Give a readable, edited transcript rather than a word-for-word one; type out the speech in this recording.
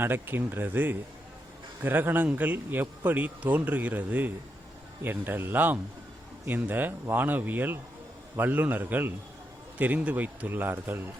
நடக்கின்றது, கிரகணங்கள் எப்படி தோன்றுகிறது என்றெல்லாம் இந்த வானவியல் வல்லுநர்கள் தெரிந்து வைத்துள்ளார்கள்.